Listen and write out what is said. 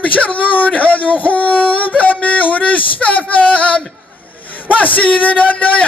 Mkerḍun hadu xub ami ur isfafam. Wa sidna Allah.